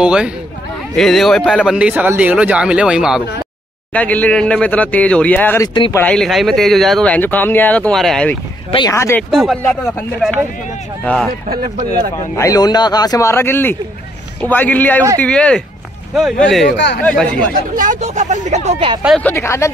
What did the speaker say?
हो गए। ये देखो भाई, पहले बंदे की शक्ल देख लो, जहाँ मिले वहीं मारो। क्या गिल्ली डंडे में इतना तेज हो रही है, अगर इतनी पढ़ाई लिखाई में तेज हो जाए तो बहन जो काम नहीं आएगा तुम्हारे आए भाई। भाई यहाँ देख तू। हाँ भाई लोंडा कहाँ से मार रहा गिल्ली? वो भाई गिल्ली आई उड़ती हुई है। ले बच गया। उसको दिखाना।